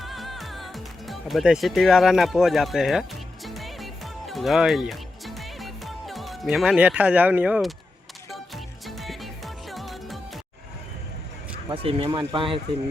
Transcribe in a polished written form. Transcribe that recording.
આ બધા સિટીવાળાના પોજ આપે છે, જોઈ લ્યો. મહેમાન હેઠા જાવ ની હો. પછી મહેમાન પાસેથી.